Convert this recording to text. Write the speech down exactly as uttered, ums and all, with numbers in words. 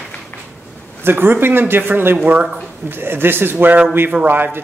The grouping them differently work, this is where we've arrived.